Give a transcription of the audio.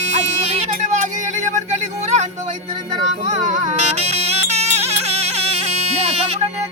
அடிமுடிய நடுவாகி எளியவன் கலிகூற அன்பு வைத்திருந்த ராமா. நேசமுடனே.